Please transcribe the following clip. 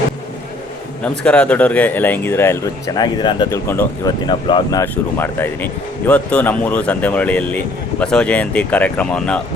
ನಮಸ್ಕಾರ ದೊಡ್ಡವ್ರಿಗೆ, ಎಲ್ಲ ಹೆಂಗಿದ್ದೀರಾ? ಎಲ್ಲರೂ ಚೆನ್ನಾಗಿದ್ದೀರಾ ಅಂತ ತಿಳ್ಕೊಂಡು ಇವತ್ತಿನ ಬ್ಲಾಗ್ನ ಶುರು ಮಾಡ್ತಾ ಇದ್ದೀನಿ. ಇವತ್ತು ನಮ್ಮೂರು ಸಂತೆಮರಳಿಯಲ್ಲಿ ಬಸವ ಜಯಂತಿ ಕಾರ್ಯಕ್ರಮವನ್ನು.